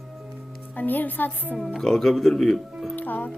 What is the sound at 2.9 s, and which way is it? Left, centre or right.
Music, left.